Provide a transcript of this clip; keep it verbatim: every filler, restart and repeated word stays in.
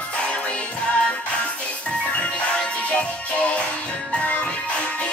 Here we are. It's Mister Criminality J K. You know we keep it.